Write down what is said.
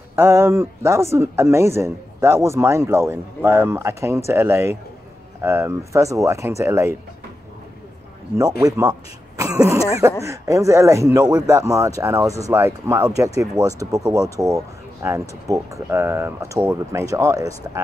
That was amazing. That was mind blowing. I came to LA. First of all, I came to LA not with much. I came to LA not with that much, and I was just like, my objective was to book a world tour and to book a tour with a major artist.